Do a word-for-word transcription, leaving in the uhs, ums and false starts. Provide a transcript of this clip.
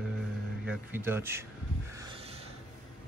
Jak widać.